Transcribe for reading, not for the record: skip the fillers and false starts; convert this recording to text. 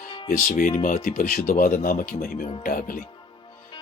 ಯೇಸುವೇ, ನಿಮ್ಮ ಅತಿ ಪರಿಶುದ್ಧವಾದ ನಾಮಕ್ಕೆ ಮಹಿಮೆ ಉಂಟಾಗಲಿ.